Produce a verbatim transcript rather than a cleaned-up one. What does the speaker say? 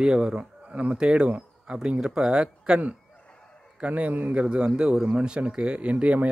வரும், நம்ம தேடுவோம். அப்படிங்கிறப்ப கண் கண்ணுங்கிறது வந்து ஒரு மனுஷனுக்கு இன்றியமையாத.